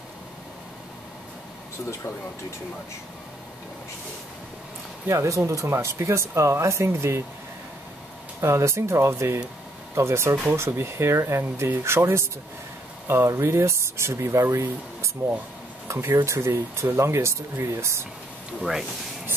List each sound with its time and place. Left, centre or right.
5.0 s speech: right
8.4 s speech: right
18.6 s speech: centre